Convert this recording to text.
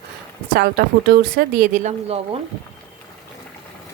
চালটা ফুটে উঠছে, দিয়ে দিলাম লবণ।